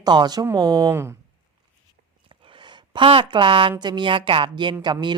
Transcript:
ต่อชั่วโมง ภาคกลางจะมีอากาศเย็นกับมี